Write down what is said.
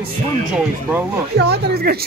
Slim joints, bro. Look. Yo, I thought he was gonna.